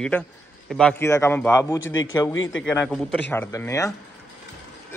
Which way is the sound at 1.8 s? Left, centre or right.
Left.